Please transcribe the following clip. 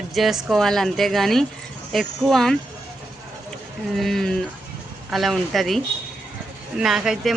చేసుకోవాలి అంతేగాని ఎక్కువ అలా ఉంటుంది. నాకైతే.